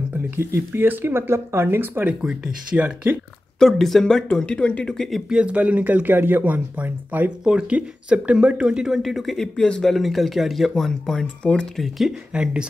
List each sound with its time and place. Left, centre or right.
0.4 s speech: right
2.2 s speech: centre
3.5 s speech: centre
5.3 s speech: centre
12.3 s speech: centre